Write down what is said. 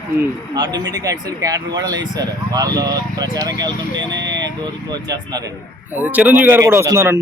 ఆటోమేటిక్గా అటు side cadre కూడా లేదు సార్. వాళ్ళు ప్రచారంకి వెళ్తుంటేనే డోర్లు క్లోజ్ చేస్తున్నారండి. అదే చిరంజీవి గారు కూడా వస్తున్నారు.